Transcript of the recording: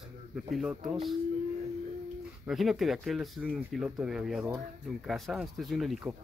De pilotos. Imagino que de aquel es un piloto de aviador, de un caza. Este es de un helicóptero.